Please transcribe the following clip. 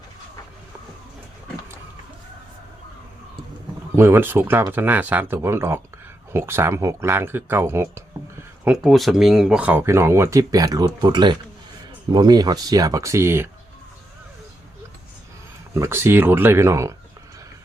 มือวันศุกร์ลาวพัฒนาสามตัวบนออก636ล่างคือ96ของปูสมิงบ่เข่าพี่น้องงวดที่8หลุดปุดเลย บ่มีฮอตเสียบักซี บักซีหลุดเลยพี่น้อง